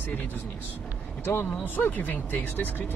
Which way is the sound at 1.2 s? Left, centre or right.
Left.